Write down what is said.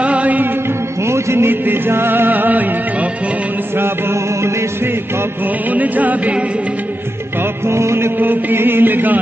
খোঁজ নিতে যাই, কখন শ্রাবণ এসে কখন যাবে, কখন কোকিল।